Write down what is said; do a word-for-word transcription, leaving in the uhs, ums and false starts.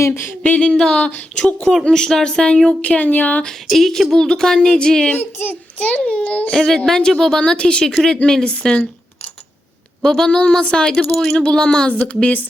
Belinda, çok korkmuşlar sen yokken ya. İyi ki bulduk anneciğim. Evet, bence babana teşekkür etmelisin. Baban olmasaydı bu oyunu bulamazdık biz.